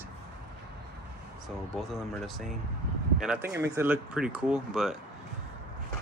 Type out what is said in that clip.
So both of them are the same, and I think it makes it look pretty cool, but.